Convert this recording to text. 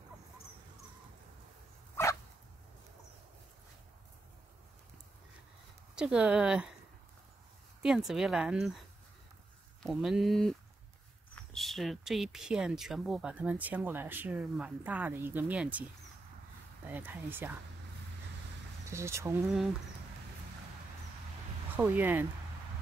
这个电子围栏，我们是这一片全部把它们迁过来，是蛮大的一个面积。大家看一下，这是从后院。